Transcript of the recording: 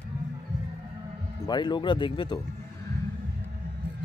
বাড়ির লোকরা দেখবে তো।